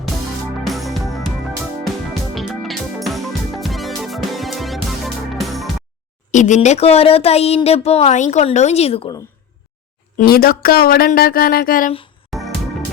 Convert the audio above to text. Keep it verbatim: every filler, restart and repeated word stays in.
ഇതിന്റെയൊക്കെ ഓരോ തൈയിന്റെ ഇപ്പോൾ വാങ്ങിക്കൊണ്ടുപോവും ചെയ്തുക്കണു. ഇനി ഇതൊക്കെ അവിടെ ഉണ്ടാക്കാനാക്കാരം.